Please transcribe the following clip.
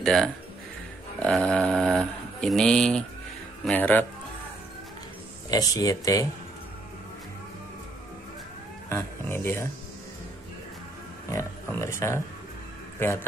Ini merek SYT. Nah, ini dia ya pemirsa, kelihatan.